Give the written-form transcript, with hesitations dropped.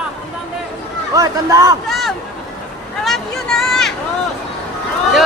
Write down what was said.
Woi, tendang. I love you, nak.